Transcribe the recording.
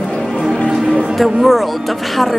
The world of Harry.